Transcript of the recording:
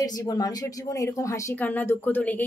জীবন, মানুষের জীবনে এরকম হাসি কান্না দুঃখ তো লেগেই।